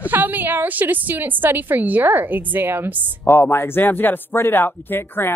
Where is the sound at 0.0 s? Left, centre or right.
Right.